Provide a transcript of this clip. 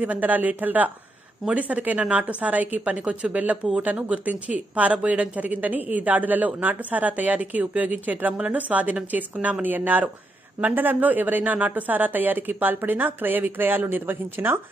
800 లీటర్ల ముడి సరుకైన నాటుసారాయికి పనికొచ్చు బెల్లపు ఊటను గుర్తించి పారబోయడం జరిగిందని, ఈ దాడులలో నాటుసారా తయారీకి ఉపయోగించే డ్రమ్ములను స్వాధీనం చేసుకున్నామని అన్నారు. మండలంలో ఎవరైనా నాటుసారా తయారీకి పాల్పడినా, క్రయ విక్రయాలు నిర్వహించినా